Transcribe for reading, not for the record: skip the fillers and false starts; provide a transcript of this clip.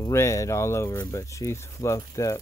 Red all over, but she's fluffed up.